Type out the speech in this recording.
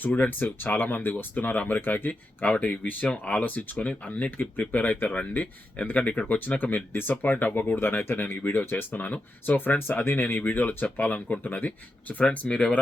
Students చాలా మంది వస్తున్నారు అమెరికాకి. కాబట్టి ఈ విషయం ఆలోచించుకొని అన్నిటికీ ప్రిపేర్ అయితే రండి. ఎందుకంటే ఇక్కడికి వచ్చినాక మీరు డిసప్పాయింట్ అవ్వకూడదని అయితే నేను ఈ వీడియో చేస్తున్నాను. సో ఫ్రెండ్స్, అది నేను ఈ వీడియోలో చెప్పాలనుకుంటున్నది. ఫ్రెండ్స్, మీరు ఎవరైనా